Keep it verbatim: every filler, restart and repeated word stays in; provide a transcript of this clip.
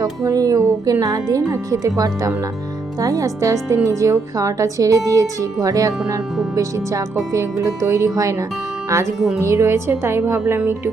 তখনই ওকে না দিয়ে না খেতে পারতাম না, তাই আস্তে আস্তে নিজেও খাওয়াটা ছেড়ে দিয়েছি। ঘরে এখন আর খুব বেশি চা কফি এগুলো তৈরি হয় না। আজ ঘুমিয়ে রয়েছে, তাই ভাবলাম একটু।